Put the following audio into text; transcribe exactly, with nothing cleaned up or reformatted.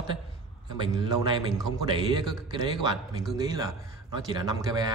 Đấy. Mình lâu nay mình không có để ý cái, cái đấy các bạn, mình cứ nghĩ là nó chỉ là năm ca vê a.